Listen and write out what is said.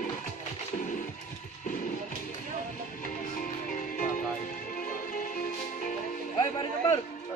Ay, pare Kabor.